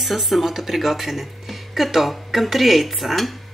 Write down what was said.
С самото приготвяне. Като към 3 яйца.